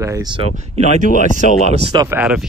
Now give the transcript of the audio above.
So, you know, I sell a lot of stuff out of